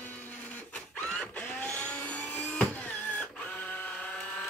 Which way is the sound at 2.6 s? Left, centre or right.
Left.